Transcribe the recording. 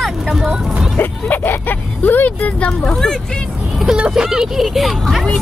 Dumbo. Louis the Dumbo. Louis.